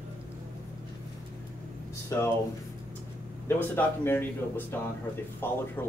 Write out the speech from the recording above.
So there was a documentary that was done on her. They followed her